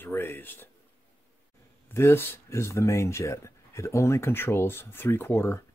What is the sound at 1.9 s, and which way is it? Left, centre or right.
Speech, left.